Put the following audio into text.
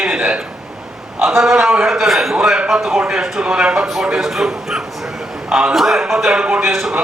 ಏನಿದೆ ಅದನ್ನು ನಾವು ಹೇಳ್ತೇವೆ. 170 ಕೋಟಿಯಷ್ಟು, 180 ಕೋಟಿಯಷ್ಟು, 182 ಕೋಟಿಯಷ್ಟು.